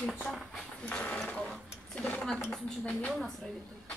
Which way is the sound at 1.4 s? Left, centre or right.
Centre.